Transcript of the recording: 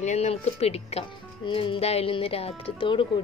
നമുക്ക് പിടിക്കാം. ഇന്ന് എന്തായാലും ഇന്ന് രാത്രിത്തോടു കൂടി.